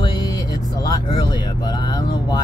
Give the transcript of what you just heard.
It's a lot earlier, but I don't know why.